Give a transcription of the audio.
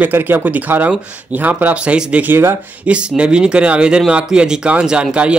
मैं करके आपको दिखा रहा हूँ, यहाँ पर आप सही से देखिएगा। इस नवीनीकरण आवेदन में आपकी अधिकांश जानकारी।